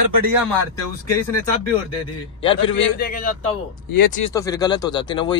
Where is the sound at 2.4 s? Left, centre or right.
Centre.